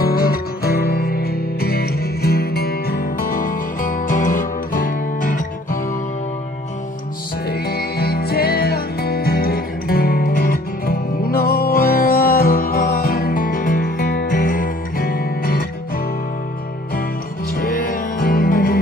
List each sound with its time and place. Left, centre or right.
0.0 s music: left
7.4 s music: left
17.6 s music: left